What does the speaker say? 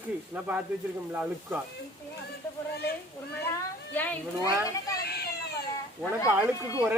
நான் பார்த்து வச்சிருக்கேன்ல அழுக்கா. உனக்கு அழுக்குக்கு ஒரே.